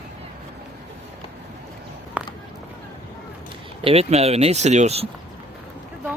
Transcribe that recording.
Evet Merve, ne hissediyorsun?